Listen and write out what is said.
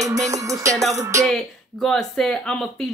Made me wish that I was dead. God said I'ma feed.